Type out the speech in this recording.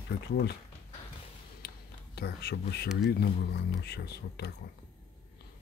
5 вольт. Так, чтобы все видно было. Ну, сейчас вот так вот.